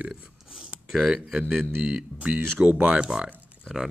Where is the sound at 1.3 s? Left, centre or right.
Centre.